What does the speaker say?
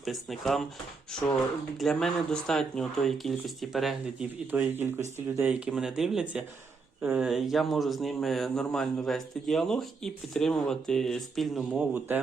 Підписникам, що для мене достатньо тої кількості переглядів і тої кількості людей, які мене дивляться. Я можу з ними нормально вести діалог і підтримувати спільну мову, тему.